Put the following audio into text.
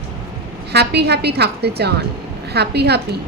Happy happy থাকতে চান, happy happy.